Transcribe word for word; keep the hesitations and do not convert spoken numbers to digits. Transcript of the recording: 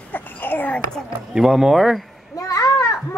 You want more? No, I want